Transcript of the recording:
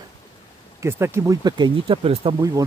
Que está aquí muy pequeñita, pero está muy bonita.